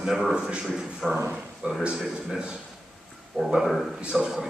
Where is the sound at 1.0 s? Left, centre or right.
Centre.